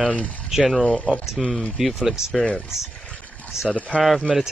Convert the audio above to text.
General optimum beautiful experience. So the power of meditation.